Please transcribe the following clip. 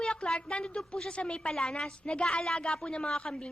Kuya Clark, nandun po siya sa may palanas. Nag-aalaga po ng mga kambing.